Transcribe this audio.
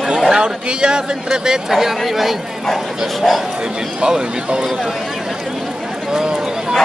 La horquilla hacen tres de estas aquí arriba ahí. 6.000 pavos, 6.000 pavos le costó.